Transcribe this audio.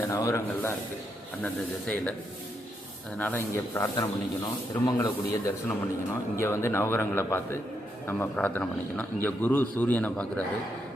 நவகிரகங்கள்லாம் இருக்குது அந்தந்த திசையில். அதனால் இங்கே பிரார்த்தனை பண்ணிக்கணும். திருமங்கலக்குடியை தரிசனம் பண்ணிக்கணும். இங்கே வந்து நவகிரகங்களை பார்த்து நம்ம பிரார்த்தனை பண்ணிக்கணும். இங்கே குரு சூரியனை பார்க்குறாரு.